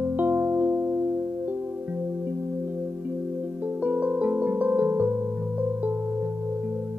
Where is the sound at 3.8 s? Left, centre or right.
Right.